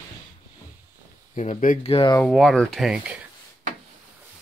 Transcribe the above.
In a big water tank.